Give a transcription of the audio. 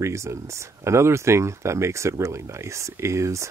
Reasons. Another thing that makes it really nice is